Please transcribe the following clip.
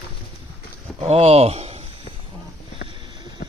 Aw.